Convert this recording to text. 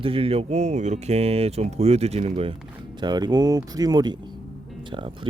드리려고 이렇게 좀 보여드리는 거예요. 자, 그리고 프리모리. 자,